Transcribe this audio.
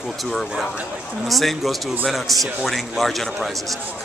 2 or whatever. And the same goes to Linux supporting large enterprises.